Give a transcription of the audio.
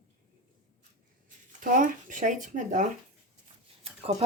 To przejdźmy do.